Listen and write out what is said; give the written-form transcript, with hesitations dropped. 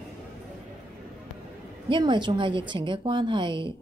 因為仲係疫情嘅關係。